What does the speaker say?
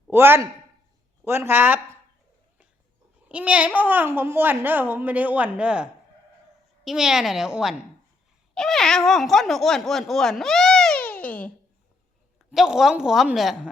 อ้วน อ้วนครับ อีแม่มาฮ้องผมอ้วนเด้อ ผมไม่ได้อ้วนเด้อ อีแม่น่ะแหละอ้วน อีแม่ฮ้องคนอ้วน อ้วน อ้วน เฮ้ย เจ้าของผอมเนี่ย